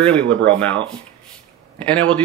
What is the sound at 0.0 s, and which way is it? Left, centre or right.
Speech, centre.